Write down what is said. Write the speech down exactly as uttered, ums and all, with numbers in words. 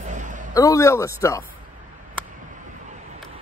And all the other stuff.